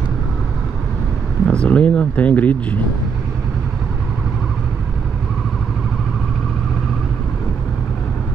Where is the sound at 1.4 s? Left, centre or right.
Centre.